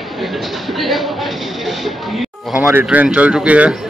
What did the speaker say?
तो हमारी ट्रेन चल चुकी है।